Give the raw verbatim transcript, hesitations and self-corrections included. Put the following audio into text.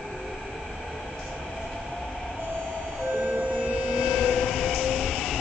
(no speech)